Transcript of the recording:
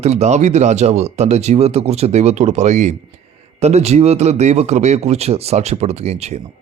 ദാവീദ് രാജാവ് തന്റെ ജീവിതത്തെക്കുറിച്ച് ദൈവത്തോട് പറയുകയും തന്റെ ജീവിതത്തിലെ ദൈവകൃപയെക്കുറിച്ച് സാക്ഷ്യപ്പെടുത്തുകയും ചെയ്യുന്നു.